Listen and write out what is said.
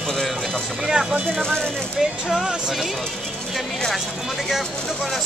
Puede dejar siempre. Mira, ponte la mano en el pecho, así, y te miras cómo te queda junto con la.